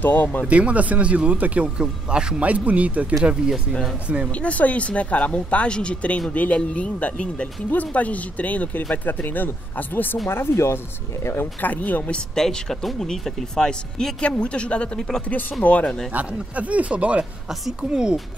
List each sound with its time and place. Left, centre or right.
0.0 s speech: left
0.5 s speech: right
2.4 s speech: right
3.3 s speech: centre
4.3 s speech: left
10.2 s speech: left
11.6 s speech: left
12.4 s speech: centre
14.2 s speech: left
15.0 s speech: centre
15.6 s speech: left
16.1 s speech: right
17.5 s a woman's voice: centre